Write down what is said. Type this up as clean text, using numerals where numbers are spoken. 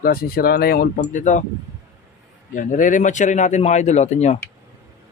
Klaseng sira na yung oil pump nito. Yan, i-rematch rin natin mga idol. O, tingnan nyo.